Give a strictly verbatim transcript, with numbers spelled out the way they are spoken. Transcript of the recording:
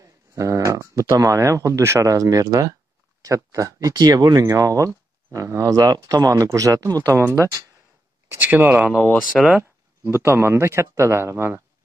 Bu tomoni ham xuddi o'sha razmerda katta. Ikkiga bo'lingan og'il. Hozir u tomonni ko'rsatdim, bu tomonda kichkinaroq novvoschalar, bu tomonda kattalari mana.